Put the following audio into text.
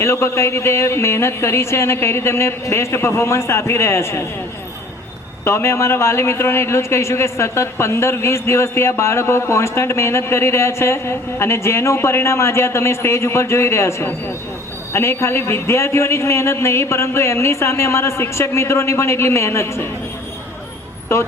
એ લોકો કઈ રીતે મહેનત કરી છે અને કઈ રીતે એમને બેસ્ટ પરફોર્મન્સ આપી રહ્યા છે. તો અમે અમારા વાલી મિત્રોને એટલું જ કહીશું કે સતત 15-20 દિવસથી આ બાળકો કોન્સ્ટન્ટ મહેનત કરી રહ્યા છે અને જેનું પરિણામ આજે આ તમે સ્ટેજ ઉપર જોઈ રહ્યા છો. અને એ ખાલી વિદ્યાર્થીઓની જ મહેનત નહીં, પરંતુ એમની સામે અમારા શિક્ષક મિત્રોની પણ એટલી મહેનત છે. તો.